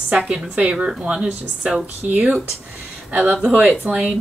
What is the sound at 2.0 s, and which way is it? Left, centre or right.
Speech, right.